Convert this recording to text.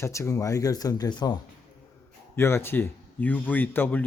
좌측은 Y결선을 해서 이와 같이 UVW.